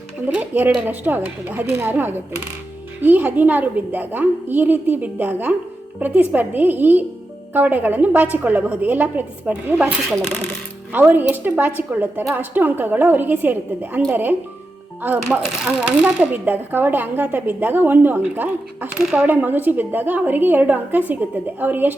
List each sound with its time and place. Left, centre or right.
0.3 s a woman's voice: right
10.9 s a woman's voice: right
15.4 s speech: centre
15.8 s speech: centre
16.3 s a woman's voice: right
18.9 s speech: centre
19.2 s a woman's voice: right